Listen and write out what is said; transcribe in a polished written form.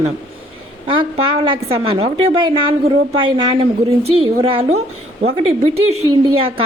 పావలాకి సమానం. 1/4 రూపాయి నాణ్యం గురించి వివరాలు. 1 బ్రిటిష్ ఇండియా.